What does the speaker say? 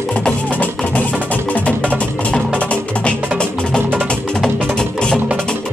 (no speech)